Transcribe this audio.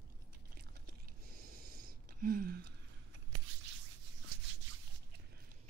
Mm.